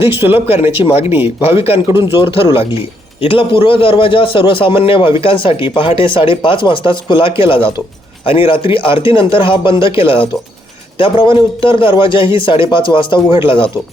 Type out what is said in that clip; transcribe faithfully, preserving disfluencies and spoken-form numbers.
अधिक सुलभ करण्याची मागणी भाविकांकडून जोर धरू लागली. इथला पूर्व दरवाजा सर्वसामान्य भाविकांसाठी पहाटे साडेपाच वाजताच खुला केला जातो आणि रात्री आरतीनंतर हा बंद केला जातो. त्याप्रमाणे उत्तर दरवाजाही साडेपाच वाजता उघडला जातो.